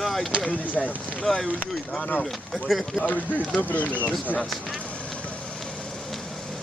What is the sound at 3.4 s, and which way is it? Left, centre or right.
Speech, left.